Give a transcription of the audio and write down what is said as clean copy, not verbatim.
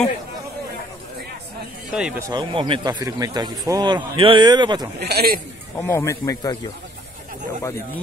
Isso aí, pessoal. O movimento da feira como é que tá aqui fora. E aí, meu patrão? E aí? Olha o movimento como é que tá aqui, ó. É o Badidinho.